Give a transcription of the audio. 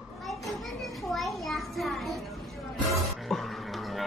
I pooped in the toy last time.